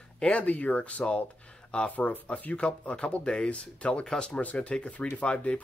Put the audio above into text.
and the uric salt for a couple days. Tell the customer it's going to take a 3 to 5 day